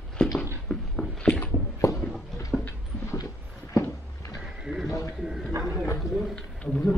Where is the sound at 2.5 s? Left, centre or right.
Centre.